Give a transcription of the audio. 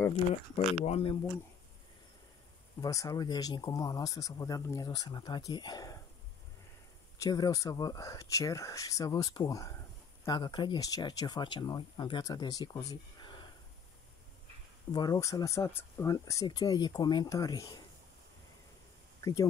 Băi, oameni buni, vă salut de aici din comuna noastră, să vă dea Dumnezeu sănătate. Ce vreau să vă cer și să vă spun, dacă credeți ceea ce facem noi în viața de zi cu zi, vă rog să lăsați în secțiunea de comentarii câte un